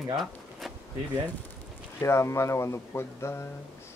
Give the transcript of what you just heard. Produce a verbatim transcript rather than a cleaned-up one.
Venga. Sí, bien. Gira la mano cuando puedas.